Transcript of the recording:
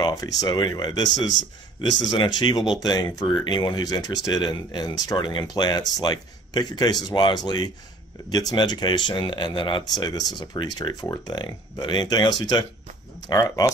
Coffee. So anyway, this is an achievable thing for anyone who's interested in starting implants. Like, pick your cases wisely, get some education, and then I'd say this is a pretty straightforward thing. But anything else you take? All right, awesome.